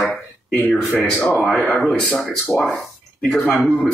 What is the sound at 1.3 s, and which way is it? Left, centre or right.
A man's voice, centre.